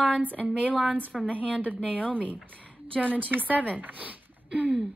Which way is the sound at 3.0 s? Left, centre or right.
Right.